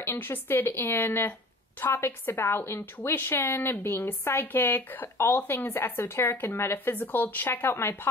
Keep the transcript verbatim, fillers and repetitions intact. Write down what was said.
Interested in topics about intuition, being psychic, all things esoteric and metaphysical, check out my